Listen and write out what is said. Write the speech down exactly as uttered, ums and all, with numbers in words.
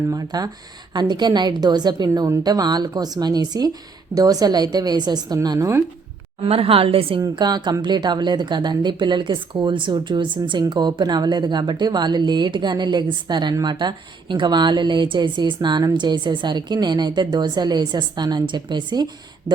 అనమాట. అందుకే నైట్ దోశ పిండి ఉంటే వాళ్ళ కోసం అనేసి దోశలు అయితే వేసేస్తున్నాను. సమ్మర్ హాలిడేస్ ఇంకా కంప్లీట్ అవ్వలేదు కదండి, పిల్లలకి స్కూల్స్ ట్యూషన్స్ ఇంకా ఓపెన్ అవ్వలేదు కాబట్టి వాళ్ళు లేట్గానే లెగుస్తారనమాట. ఇంకా వాళ్ళు లేచేసి స్నానం చేసేసరికి నేనైతే దోశలు వేసేస్తానని చెప్పేసి.